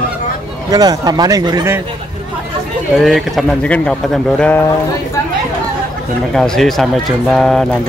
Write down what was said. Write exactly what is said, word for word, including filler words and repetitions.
Oke lah, tamane gurine dari Kecamatan Jengken, Kabupaten Blora. Terima kasih, sampai jumpa nanti.